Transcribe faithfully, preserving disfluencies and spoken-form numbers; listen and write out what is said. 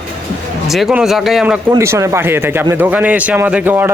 যে কোনো জায়গায় আমরা কন্ডিশনে পাঠিয়ে থাকি। আপনি দোকানে এসে আমাদেরকে অর্ডার।